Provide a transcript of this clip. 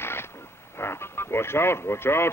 Watch out, watch out.